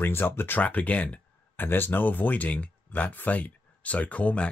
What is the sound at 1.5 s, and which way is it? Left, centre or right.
Speech, left.